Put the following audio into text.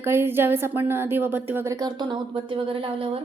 सकाळी ज्यावेळेस आपण दिवाबत्ती वगैरे करतो ना, उदबत्ती वगैरे लावल्यावर.